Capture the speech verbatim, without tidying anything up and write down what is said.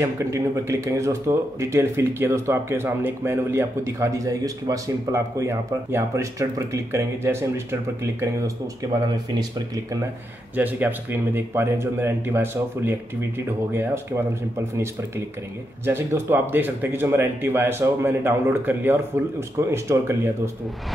हम कंटिन्यू पर क्लिक करेंगे दोस्तों। डिटेल फिल किया दोस्तों, आपके सामने एक मैनुअली आपको दिखा दी जाएगी। उसके बाद सिंपल आपको यहाँ पर यहाँ पर रजिस्टर्ड पर क्लिक करेंगे। जैसे हम रजिस्टर्ड पर क्लिक करेंगे दोस्तों, उसके बाद हमें फिनिश पर क्लिक करना है। जैसे कि आप स्क्रीन में देख पा रहे हैं जो मेरा एंटीवायरस है वो फुली एक्टिवेटेड हो गया है। उसके बाद हम सिंपल फिनिश पर क्लिक करेंगे। जैसे कि दोस्तों आप देख सकते हैं कि जो मेरा एंटीवायरस है वो मैंने डाउनलोड कर लिया और फुल उसको इंस्टॉल कर लिया दोस्तों।